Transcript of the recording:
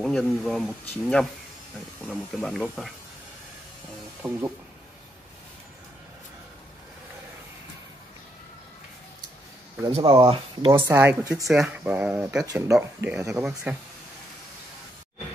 Nhân 195. Đấy, cũng là một cái bản lốp thông dụng. Em sẽ vào đo size của chiếc xe và test chuyển động để cho các bác xem.